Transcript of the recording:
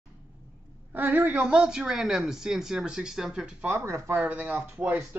All right, here we go. Multi-random CNC number 6755. We're going to fire everything off twice.